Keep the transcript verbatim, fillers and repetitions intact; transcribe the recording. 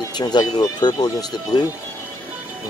It turns like a little purple against the blue.